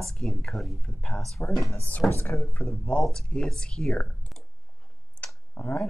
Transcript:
ASCII encoding for the password, and the source code for the vault is here. All right,